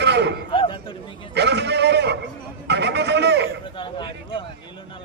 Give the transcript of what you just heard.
గారు పంపించండి.